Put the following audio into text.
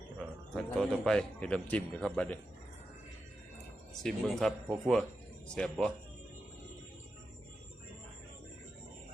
ขั้นตอนต่อไปเฮ็ดน้ำจิ้มนะครับบัดนี้ ซิมเบิ่งครับพ่อครัวแซ่บบ่